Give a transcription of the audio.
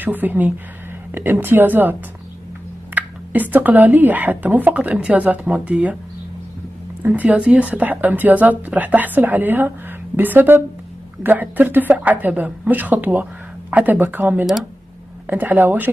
شوفي هني الامتيازات، استقلالية، حتى مو فقط امتيازات مادية، امتيازات راح تحصل عليها بسبب قاعد ترتفع عتبة، مش خطوة، عتبة كاملة. أنت على وشك.